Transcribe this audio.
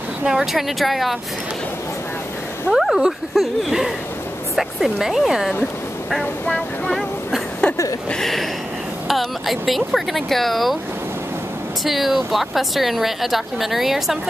Now we're trying to dry off. Ooh, sexy man. I think we're gonna go to Blockbuster and rent a documentary or something.